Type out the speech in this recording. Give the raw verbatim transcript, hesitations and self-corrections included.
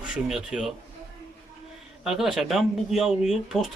Kuşum yatıyor. Arkadaşlar, ben bu yavruyu posta